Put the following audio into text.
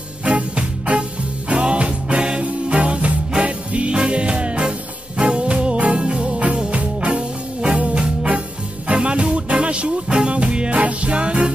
'Cause them must get bail. Oh, oh, oh, oh. Them a loot, them a shoot, them a wheel.